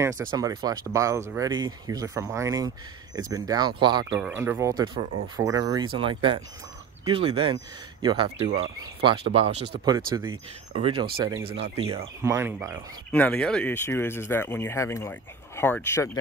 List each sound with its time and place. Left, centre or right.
0.0 s speech: centre
12.2 s speech: centre
13.1 s speech: centre